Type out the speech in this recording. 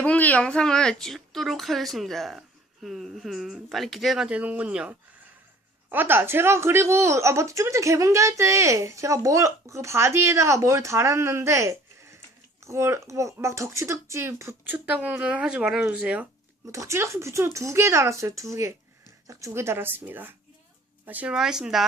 개봉기 영상을 찍도록 하겠습니다. 빨리 기대가 되는군요. 아, 맞다. 제가 그리고, 아, 맞다. 좀 이따 개봉기 할 때 제가 뭘, 그 body에다가 뭘 달았는데, 그걸 막 덕지덕지 붙였다고는 하지 말아주세요. 뭐 덕지덕지 붙여서 두 개 달았어요. 두 개. 딱 두 개 달았습니다. 마치도록 하겠습니다.